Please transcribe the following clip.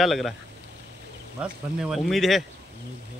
क्या लग रहा है? बस बनने वाली उम्मीद है। उम्मीद है।